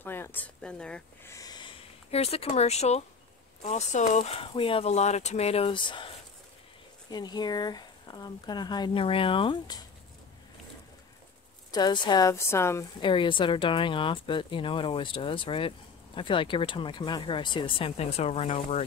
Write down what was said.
Plants been there. Here's the commercial. Also, we have a lot of tomatoes in here, kind of hiding around. Does have some areas that are dying off, but you know, it always does, right? I feel like every time I come out here, I see the same things over and over.